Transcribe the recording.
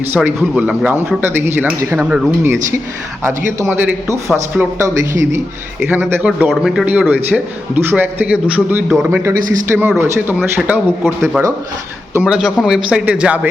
Sorry ভুল বললাম, ground ফ্লোরটা দেখিয়েছিলাম যেখানে আমরা রুম নিয়েছি। আজকে তোমাদের একটু ফার্স্ট ফ্লোরটাও দেখিয়ে দিই। এখানে দেখো ডরমেটরিও রয়েছে, 201 থেকে 202 ডরমেটরি সিস্টেমেও রয়েছে, তোমরা সেটাও বুক করতে পারো। তোমরা যখন ওয়েবসাইটে যাবে।